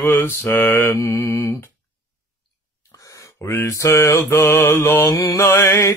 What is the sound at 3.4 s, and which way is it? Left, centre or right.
Mantra, left.